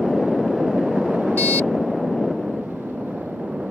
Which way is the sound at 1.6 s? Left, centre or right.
Centre.